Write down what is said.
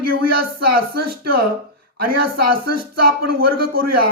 घेऊया 66 आणि या 66चा आपण वर्ग करूया.